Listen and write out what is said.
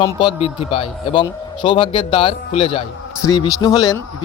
সম্পদ বৃদ্ধি পায় এবং সৌভাগ্যের দ্বার খুলে যায়। শ্রী বিষ্ণু হলেন।